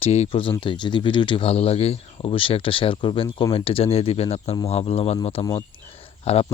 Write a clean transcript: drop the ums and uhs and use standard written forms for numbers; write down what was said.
এই পর্যন্তই। যদি ভিডিওটি ভালো লাগে অবশ্যই একটা শেয়ার করবেন, কমেন্টে জানিয়ে দিবেন আপনার মহামূল্যবান মতামত। আর আপনার।